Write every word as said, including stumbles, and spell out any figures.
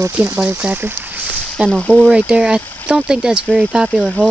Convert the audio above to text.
Little peanut butter cracker. Got a hole right there. I don't think that's a very popular hole.